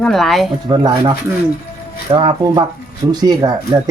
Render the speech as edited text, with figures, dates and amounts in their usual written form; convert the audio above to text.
เงินหลาย มันจะเป็นหลายเนาะ แต่ว่าผู้มัก04ก็แล้ว